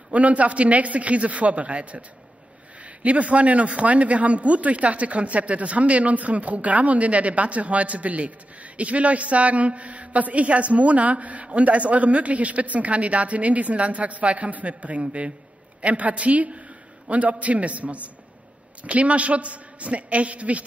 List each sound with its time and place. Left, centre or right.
0.1 s a man's voice: right